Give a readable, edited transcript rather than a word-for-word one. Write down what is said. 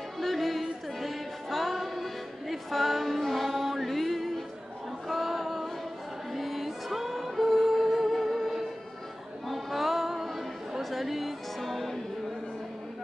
De lutte des femmes en lutte, encore Luxembourg, encore Rosa Luxembourg.